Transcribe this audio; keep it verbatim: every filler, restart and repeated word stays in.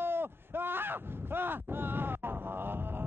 Ah! Ah! Ah!